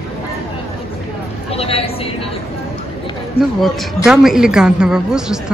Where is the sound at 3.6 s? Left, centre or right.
Centre.